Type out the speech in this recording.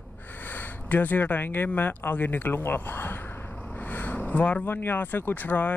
जैसे हटाएंगे मैं आगे निकलूँगा। वारवन यहाँ से कुछ रहा।